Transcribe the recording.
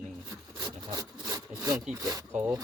หนึ่งนะครับ ในช่วงที่เป็ดเขา